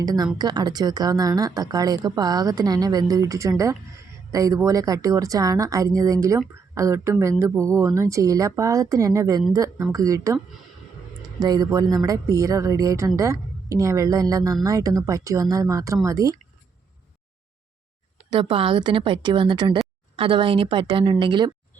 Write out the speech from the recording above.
നമുക്ക് അടച്ചു വെക്കാവുന്നതാണ്. തക്കാളിയൊക്കെ പാകത്തിന് തന്നെ വെന്ത് കിട്ടിയിട്ടുണ്ട്. ഇതുപോലെ കട്ടി കുറച്ചാണ് അരിഞ്ഞതെങ്കിലും അതൊട്ടും വെന്ത് പോകുകയൊന്നും ചെയ്യില്ല. പാകത്തിന് തന്നെ വെന്ത് നമുക്ക് കിട്ടും. ഇതുപോലെ നമ്മുടെ പീര റെഡി ആയിട്ടുണ്ട്. ഇനി ആ വെള്ളമെല്ലാം നന്നായിട്ടൊന്ന് പറ്റി വന്നാൽ മാത്രം മതി. ഇത് പാകത്തിന് പറ്റി വന്നിട്ടുണ്ട്. അഥവാ ഇനി പറ്റാനുണ്ടെങ്കിലും.